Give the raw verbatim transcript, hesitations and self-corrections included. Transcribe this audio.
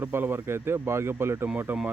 రూపాయల వరకు అయితే బాగేపల్లి టమోటా.